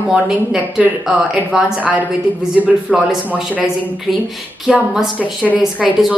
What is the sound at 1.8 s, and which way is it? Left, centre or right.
A woman's voice, centre.